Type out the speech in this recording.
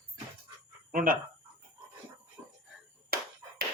Ronda.